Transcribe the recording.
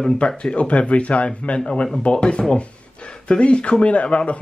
And backed it up every time meant I went and bought this one. So these come in at around